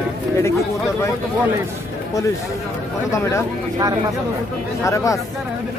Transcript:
এটা কি কবুতর ভাই? পলিশ। পলিশ। কত দাম এটা? 5.5। 5.5।